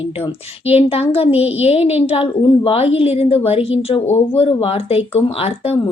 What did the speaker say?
வேண்டும். என் தங்கமே, ஏனென்றால் உன் வாயிலிருந்து வருகின்ற ஒவ்வொரு வார்த்தைக்கும் அர்த்தம்.